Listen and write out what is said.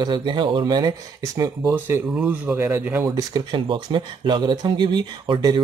सकते हैं। और मैंने इसमें बहुत से रूल्स वगैरह जो है वो डिस्क्रिप्शन बॉक्स में लॉगरिथम के भी और।